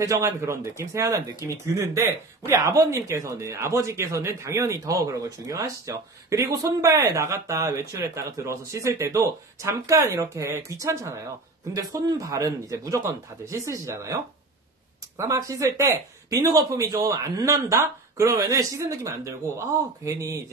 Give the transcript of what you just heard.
세정한 그런 느낌, 세안한 느낌이 드는데 우리 아버지께서는 당연히 더 그런 걸 중요하시죠. 그리고 손발 나갔다 외출했다가 들어와서 씻을 때도 잠깐 이렇게 귀찮잖아요. 근데 손발은 이제 무조건 다들 씻으시잖아요. 막 씻을 때 비누 거품이 좀 안 난다? 그러면은 씻은 느낌 안 들고 아 괜히 이제.